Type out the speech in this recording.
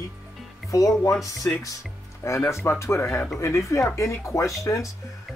416, and that's my Twitter handle. And if you have any questions,